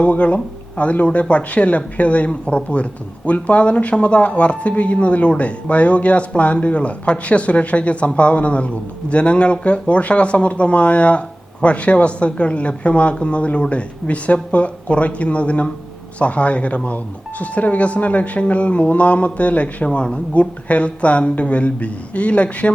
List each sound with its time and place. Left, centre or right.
0.0 s speech: left